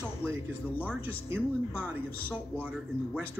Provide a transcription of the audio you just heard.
Salt Lake is the largest inland body of salt water in the western.